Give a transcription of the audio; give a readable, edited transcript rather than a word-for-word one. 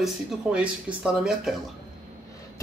Parecido com este que está na minha tela.